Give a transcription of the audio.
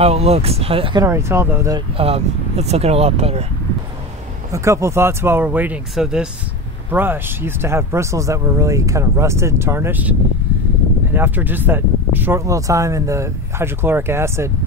How it looks. I can already tell though that it's looking a lot better. A couple thoughts while we're waiting. So this brush used to have bristles that were really kind of rusted and tarnished, and after just that short little time in the hydrochloric acid,